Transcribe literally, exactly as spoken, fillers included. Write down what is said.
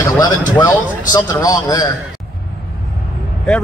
eleven, twelve, something wrong there.